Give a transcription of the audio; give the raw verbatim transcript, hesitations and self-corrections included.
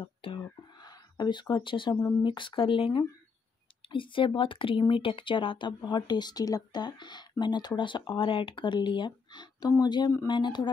सकते हो। अब इसको अच्छे से हम लोग मिक्स कर लेंगे। इससे बहुत क्रीमी टेक्सचर आता है, बहुत टेस्टी लगता है। मैंने थोड़ा सा और ऐड कर लिया, तो मुझे मैंने थोड़ा।